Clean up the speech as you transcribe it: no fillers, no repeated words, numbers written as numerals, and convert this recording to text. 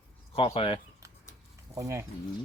ข้ออะไร คนไง